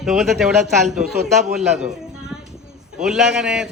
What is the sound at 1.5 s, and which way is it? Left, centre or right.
Speech, centre.